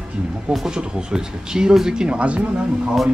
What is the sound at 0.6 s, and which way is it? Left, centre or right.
Speech, centre.